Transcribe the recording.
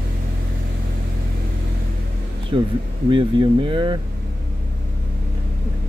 It's your rear view mirror.